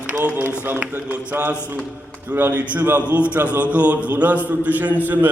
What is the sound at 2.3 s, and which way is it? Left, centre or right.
A man's voice, right.